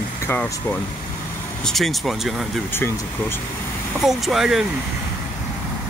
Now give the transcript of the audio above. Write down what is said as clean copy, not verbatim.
Car spotting. Because Trainspotting's got nothing to do with trains, of course. A Volkswagen!